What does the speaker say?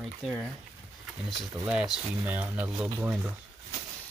Right there. And this is the last female, another little brindle.